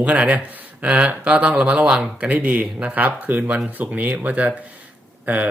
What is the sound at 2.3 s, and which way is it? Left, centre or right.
Speech, right.